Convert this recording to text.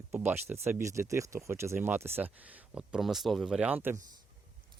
Побачите, це більш для тих, хто хоче займатися от, промислові варіанти.